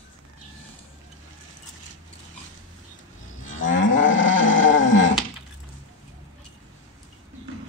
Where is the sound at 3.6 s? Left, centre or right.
Left.